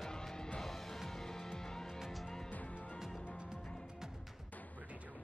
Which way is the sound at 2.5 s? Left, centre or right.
Left.